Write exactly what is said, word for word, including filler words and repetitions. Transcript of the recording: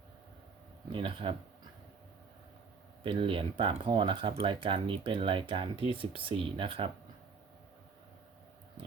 นี่นะครับ เป็นเหรียญปราบห่อนะครับ รายการนี้เป็นรายการที่ สิบสี่ นะครับ